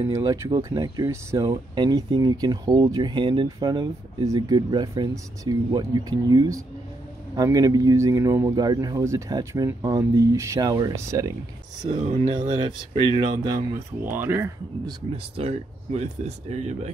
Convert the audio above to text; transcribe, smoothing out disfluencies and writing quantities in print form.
And the electrical connectors, so anything you can hold your hand in front of is a good reference to what you can use. I'm going to be using a normal garden hose attachment on the shower setting. So now that I've sprayed it all down with water, I'm just going to start with this area back.